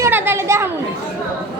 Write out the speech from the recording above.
ওটা তাহলে দেখামু।